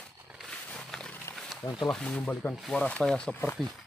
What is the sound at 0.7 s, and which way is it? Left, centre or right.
Wild animals, centre.